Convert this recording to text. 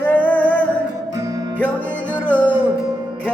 병이 들어.